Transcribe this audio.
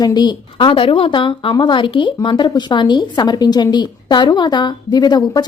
ఆ తరువాత అమ్మవారికి మంత్రపుష్పాన్ని సమర్పించండి. తరువాత వివిధ.